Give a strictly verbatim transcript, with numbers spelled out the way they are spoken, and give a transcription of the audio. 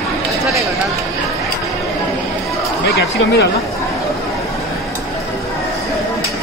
अच्छा रहेगा डाल। भाई कैप्सिकम भी डालना।